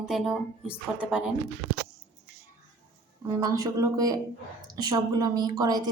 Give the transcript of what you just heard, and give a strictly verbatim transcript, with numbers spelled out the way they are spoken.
তেলও ইউজ করতে পারেন। আমি মাংসগুলোকে সবগুলো আমি কড়াইতে।